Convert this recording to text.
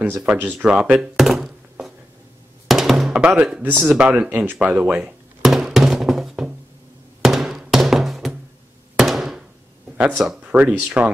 If I just drop it. This is about an inch, by the way. That's a pretty strong